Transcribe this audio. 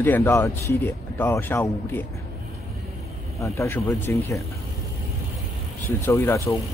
10点到7点到下午5点，但是不是今天，是周一到周五。